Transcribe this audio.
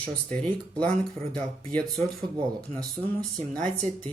Шостий рік Планк продав 500 футболок на суму 17.